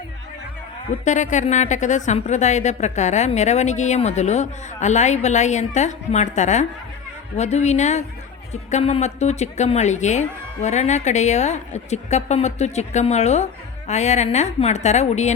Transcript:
ಉತ್ತರ ಕರ್ನಾಟಕದ ಸಂಪ್ರದಾಯದ ಪ್ರಕಾರ ಮೆರವಣಿಗೆಯ ಮೊದಲು ಅಲಾಯಿ ಬಲಾಯಿ ಅಂತ ಮಾಡ್ತಾರೆ. ವಧುವಿನ ಚಿಕ್ಕಮ್ಮ ಮತ್ತು ಚಿಕ್ಕಮ್ಮಳಿಗೆ ವರನ ಕಡೆಯ ಚಿಕ್ಕಪ್ಪ ಮತ್ತು ಚಿಕ್ಕಮ್ಮಳು ಆಯಾರನ್ನು ಮಾಡ್ತಾರೆ, ಉಡಿಯನ್ನು.